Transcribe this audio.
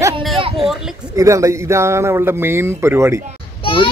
ഇതാണ് അവളുടെ മെയിൻ പരിപാടി.